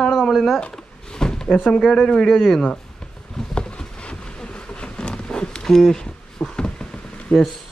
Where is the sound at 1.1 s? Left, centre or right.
Centre.